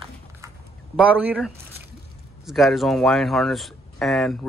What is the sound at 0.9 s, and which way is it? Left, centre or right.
Speech, centre.